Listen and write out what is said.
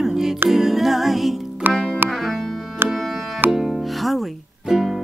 Tonight. Hurry.